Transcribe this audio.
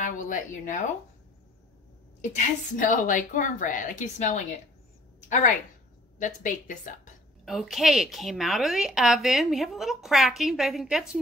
I will let you know. It does smell like cornbread. I keep smelling it. All right, let's bake this up. Okay, it came out of the oven. We have a little cracking, but I think that's